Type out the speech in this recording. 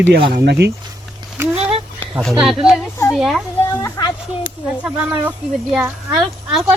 দিয়ে বানাও নাকি? কাঁঠালের বিচি দিয়া। আচ্ছা, বানাও কি দিয়া আর আর।